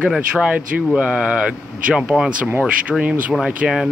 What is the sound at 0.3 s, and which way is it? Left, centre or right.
Speech, centre.